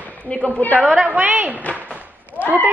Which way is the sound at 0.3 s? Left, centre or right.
Left.